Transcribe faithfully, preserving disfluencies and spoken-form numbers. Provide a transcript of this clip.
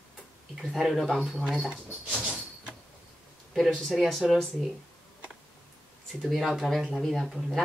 Y cruzar Europa en furgoneta. Pero eso sería solo si, si tuviera otra vez la vida por delante.